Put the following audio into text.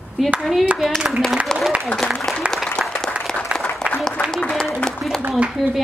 The Eternity Band was nominated by Johnny King. The Eternity Band is a student volunteer band.